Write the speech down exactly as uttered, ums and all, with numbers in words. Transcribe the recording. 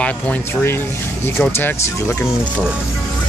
five point three Ecotex, if you're looking for.